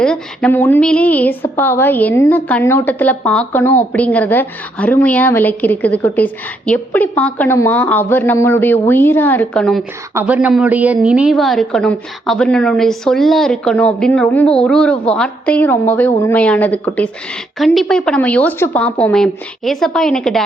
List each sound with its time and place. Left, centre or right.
0.0 s a woman's voice: centre